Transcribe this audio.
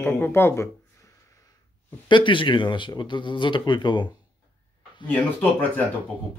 Покупал бы? 5000 гривен вот за такую пилу. Не, ну 100% покупал.